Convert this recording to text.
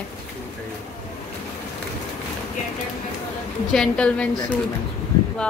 Gentleman suit.